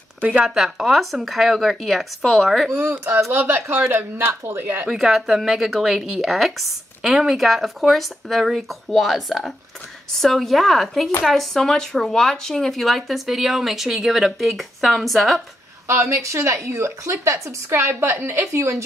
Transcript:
We got that awesome Kyogre EX full art. Ooh, I love that card. I've not pulled it yet. We got the Mega Gallade EX. And we got, of course, the Rayquaza. So yeah, thank you guys so much for watching. If you like this video, make sure you give it a big thumbs up. Make sure that you click that subscribe button if you enjoyed.